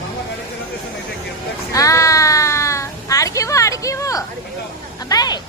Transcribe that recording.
ఆడికివ్వు, ఆడికివ్వు అబ్బాయి.